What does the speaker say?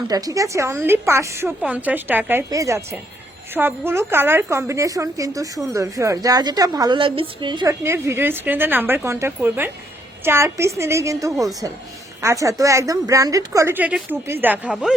ঠিক আছে, অনলি 550 টাকায় পেয়ে যাচ্ছেন। সবগুলো কালার কম্বিনেশন কিন্তু সুন্দর। যার যেটা ভালো লাগবে স্ক্রিনশট নিয়ে ভিডিও স্ক্রিনে নাম্বার কন্ট্যাক্ট করবেন। 4 পিস নিলেই কিন্তু হোলসেল। আচ্ছা, তো একদম ব্র্যান্ডেড কোয়ালিটির একটা 2 পিস দেখাবো।